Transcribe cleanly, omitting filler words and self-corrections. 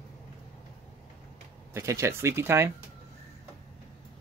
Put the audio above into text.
Did I catch you at sleepy time?